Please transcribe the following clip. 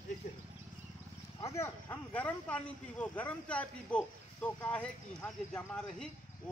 ऐसे। अगर हम गरम पानी पीबो, गरम चाय पीबो, तो का है कि यहाँ जो जमा रही।